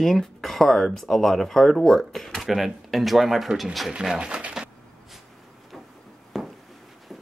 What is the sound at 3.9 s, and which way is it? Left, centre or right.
Speech, right.